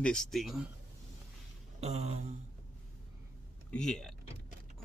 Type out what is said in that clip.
This thing. Yeah.